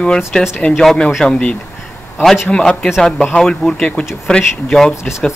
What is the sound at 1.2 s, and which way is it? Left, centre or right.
Speech, centre.